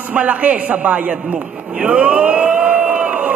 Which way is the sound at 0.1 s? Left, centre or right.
Right.